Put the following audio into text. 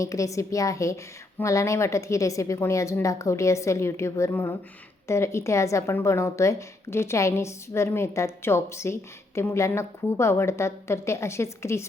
एक रेसिपी आहे. मला नाही वाटत ही रेसिपी कोणी अजून दाखवली असेल यूट्यूबवर म्हणून. तर इथे आज आपण बनवतो आहे जे चायनीजवर मिळतात चॉप्सी, ते मुलांना खूप आवडतात. तर ते असेच क्रिस्पी.